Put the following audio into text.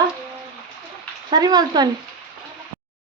ಸರಿ ಮಲ್ತೋನಿ.